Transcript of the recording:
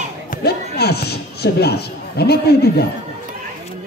15-11, nomor 3.